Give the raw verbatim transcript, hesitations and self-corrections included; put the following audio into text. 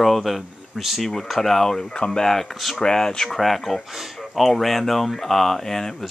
The receiver would cut out, it would come back, scratch, crackle, all random, uh, and it was.